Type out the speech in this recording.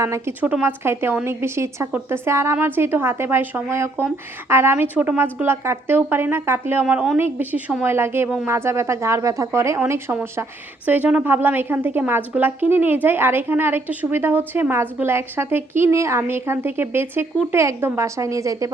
নাকি ছোট মাছ খাইতে অনেক বেশি ইচ্ছা করতেছে। আর আমার যেহেতু হাতে ভাই সময়ও কম, আর আমি ছোট মাছগুলো কাটতেও পারি না, কাটলেও আমার অনেক বেশি সময় লাগে এবং মাজা ব্যথা, ঘাড় ব্যথা করে, অনেক সমস্যা। সো এই জন্য ভাবলাম এখান থেকে মাছগুলা কিনে নিয়ে যাই। আর এখানে আরেকটা সুবিধা হচ্ছে, মাছগুলো একসাথে কিনে আমি এখান থেকে বেছে কুটে একদম বাসায় নিয়ে যাইতে।